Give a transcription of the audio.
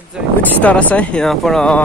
कुछ इस तरह से यहाँ पर।